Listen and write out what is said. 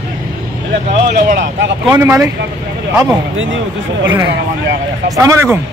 कौन है मालिक? आप हो? नहीं, दूसरे। अस्सलाम वालेकुम।